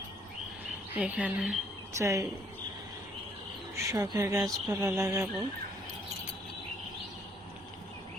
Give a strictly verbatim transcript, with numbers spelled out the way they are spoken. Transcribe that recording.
এখানে চাই শখের গাছপালা লাগাবো।